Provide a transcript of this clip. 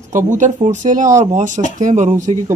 कबूतर four cell है और बहुत सस्ते हैं, भरोसे के।